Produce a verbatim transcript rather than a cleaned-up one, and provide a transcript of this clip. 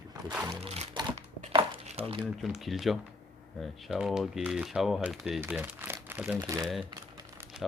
보시면은 샤워기는 좀 길죠. 네, 샤워기 샤워할 때 이제 화장실에.